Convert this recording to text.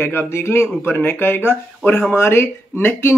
आप देख लें ऊपर नेक आएगा और हमारे नेक के।